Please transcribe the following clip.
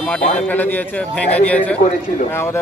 মাটিতে ফেলে দিয়েছে, ভেঙে দিয়েছে। আমাদের।